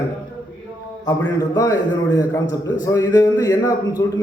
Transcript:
அப்படின்றது தான் இதனுடைய கான்செப்ட். ஸோ இது வந்து என்ன அப்படின்னு சொல்லிட்டு.